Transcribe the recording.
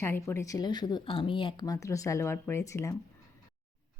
শাড়ি পরেছিল, শুধু আমি একমাত্র সালোয়ার পরেছিলাম।